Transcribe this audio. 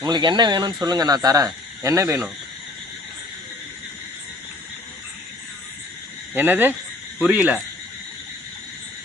உங்களுக்கு என்ன வேணும்னு சொல்லுங்க, நான் தரேன். என்ன வேணும்? என்னது புரியல.